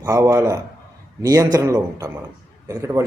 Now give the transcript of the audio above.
భావాల నియంత్రణలో ఉంటాం మనం. ఎందుకంటే వాళ్ళు.